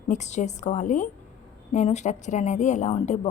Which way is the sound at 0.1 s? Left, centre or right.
Left.